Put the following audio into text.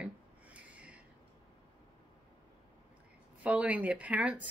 Following the apparent